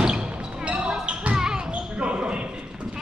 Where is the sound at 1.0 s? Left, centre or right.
Right.